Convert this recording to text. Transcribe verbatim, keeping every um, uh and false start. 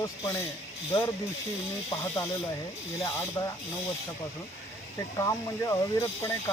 पणे दर दिवशी मी पाहत आलेलो आहे गेल्या आठ दहा नऊ वर्षापासून. ते काम म्हणजे अविरतपणे काम.